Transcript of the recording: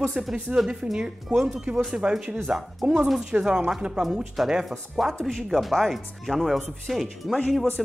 Você precisa definir quanto que você vai utilizar. Como nós vamos utilizar uma máquina para multitarefas, 4 GB já não é o suficiente. Imagine você